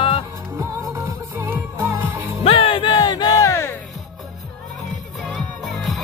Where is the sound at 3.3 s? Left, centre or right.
Left.